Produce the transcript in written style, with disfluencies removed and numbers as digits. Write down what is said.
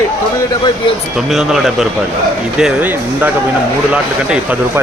970 PLC. 970 రూపాయలు. ఇదే ఇందాక పోయిన మూడు లాట్ల కంటే ఈ 10 రూపాయలు.